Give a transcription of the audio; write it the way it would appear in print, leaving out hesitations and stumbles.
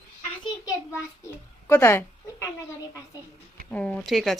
কোথায়? ও ঠিক আছে।